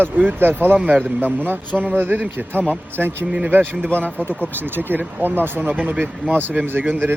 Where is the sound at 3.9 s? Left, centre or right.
Left.